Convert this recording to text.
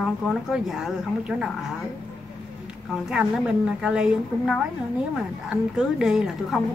Con cô nó có vợ rồi không có chỗ nào ở. Còn cái anh ở bên Cali anh cũng nói nữa, nếu mà anh cứ đi là tôi không có.